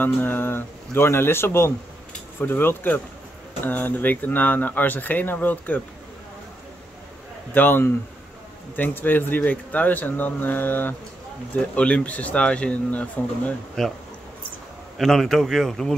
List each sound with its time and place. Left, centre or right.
0.0 s speech: left
7.5 s speech: left
11.7 s speech: centre
13.8 s speech: centre
15.0 s speech: centre